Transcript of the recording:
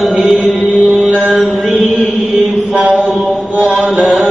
الذي فضلنا.